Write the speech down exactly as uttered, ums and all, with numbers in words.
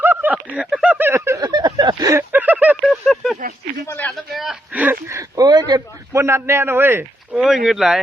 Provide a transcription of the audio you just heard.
โอ้ยเกิดมันนัดแน่นะเว้ยโอ้ยงืดไหลาย